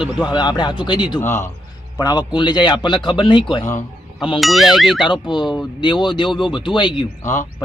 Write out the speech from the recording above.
બધું હવે આપણે સાચું કહી દીધું. પણ હવે કોણ લઈ જાય આપણને ખબર નહીં કોઈ. આ મંગુએ આવી ગઈ, તારો દેવો દેવો બેવો બધું આવી ગયું.